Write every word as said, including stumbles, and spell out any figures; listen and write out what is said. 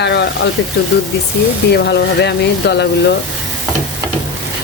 আর অল্প একটু দুধ দিছি, দিয়ে ভালোভাবে আমি দলাগুলো।